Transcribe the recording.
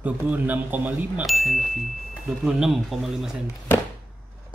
26,5 cm. 26,5 cm.